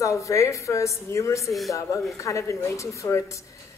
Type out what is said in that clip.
Our very first Numeracy Indaba. We've kind of been waiting for it.